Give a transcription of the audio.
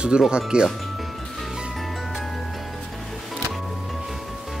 주도록 할게요.